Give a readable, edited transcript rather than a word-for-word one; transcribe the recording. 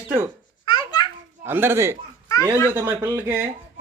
Next అందరిది ఏం చెప్తాం మన పిల్లలకి?